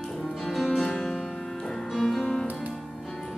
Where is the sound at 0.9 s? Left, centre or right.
Left.